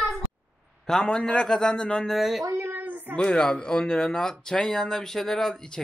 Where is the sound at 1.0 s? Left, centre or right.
Centre.